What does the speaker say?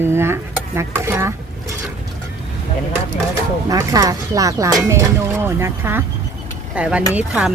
นื้อนะคะ เป็นลาบเนื้อสุก นะคะ หลากหลายเมนูนะคะ แต่วันนี้ทำ